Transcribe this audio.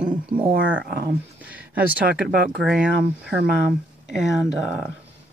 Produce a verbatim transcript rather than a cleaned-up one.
More, um, I was talking about Graham, her mom, and uh,